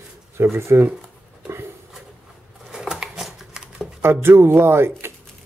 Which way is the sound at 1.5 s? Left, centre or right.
Right.